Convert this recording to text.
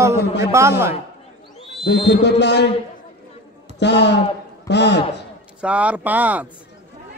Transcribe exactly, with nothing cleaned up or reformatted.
नेपाललाई। दुई खुर्कोटलाई चार पाँच। चार पाँच।